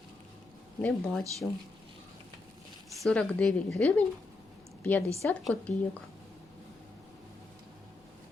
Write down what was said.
Не бачу. 49 гривень 50 копійок.